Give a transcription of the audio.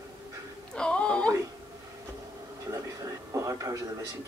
Oh. If you let me finish. Well, our powers of the missing.